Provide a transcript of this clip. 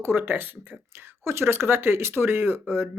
Коротесеньке. Хочу розказати історію.